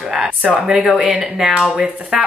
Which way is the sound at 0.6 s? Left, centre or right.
Centre.